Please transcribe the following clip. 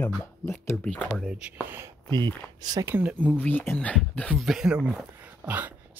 Let There Be Carnage, the second movie in the Venom